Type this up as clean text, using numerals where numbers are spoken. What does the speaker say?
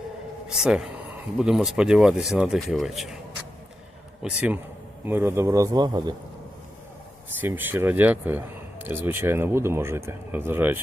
Все, будемо сподіватися на тихий вечір. Усім миру, добра, злагоди. Всім щиро дякую. І, звичайно, будемо жити, незважаючи.